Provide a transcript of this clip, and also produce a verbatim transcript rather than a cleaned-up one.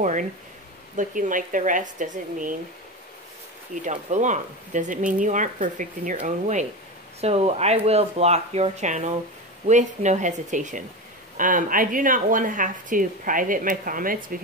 Born looking like the rest doesn't mean you don't belong. Doesn't mean you aren't perfect in your own way. So I will block your channel with no hesitation. Um, I do not want to have to private my comments because